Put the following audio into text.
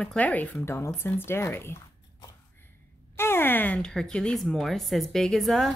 McClary from Donaldson's Dairy. And Hercules Morse, as big as a